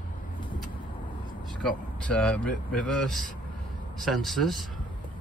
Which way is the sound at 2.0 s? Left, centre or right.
Centre.